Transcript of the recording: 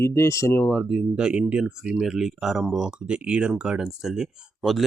ಇದೇ ಶನಿವಾರದಿಂದ Indian premier league ಆರಂಭವಾಗ್ತಿದೆ Eden ಗಾರ್ಡನ್ಸ್ನಲ್ಲಿ. ಮೊದಲೇ.